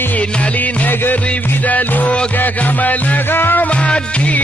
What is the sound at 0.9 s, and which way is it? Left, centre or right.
Music, left.